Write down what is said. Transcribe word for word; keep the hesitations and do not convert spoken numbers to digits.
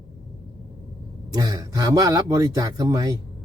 อ่าถามว่ารับบริจาคทำไม